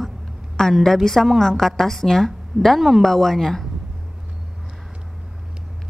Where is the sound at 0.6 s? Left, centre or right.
Left.